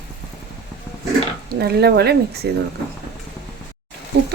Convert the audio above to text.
നല്ലപോലെ മിക്സ് ചെയ്ത് കൊടുക്കാം. ഉപ്പ്.